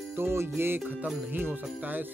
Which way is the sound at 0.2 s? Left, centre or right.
Right.